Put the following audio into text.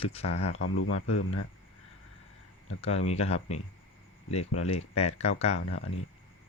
ศึกษาหาความรู้มาเพิ่มนะ แล้วก็มีก็ครับนี่ เลขคนละเลข899นะครับอันนี้